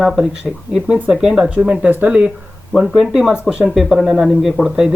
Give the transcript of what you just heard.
ಪರೀಕ್ಷೆ, it means second achievement ಟೆಸ್ಟಲ್ಲಿ 120 marks question ಪೇಪರನ್ನು ನಾನು ನಿಮಗೆ ಕೊಡ್ತಾ ಇದ್ದೀನಿ.